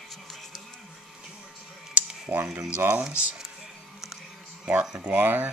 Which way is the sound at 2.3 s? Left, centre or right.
Right.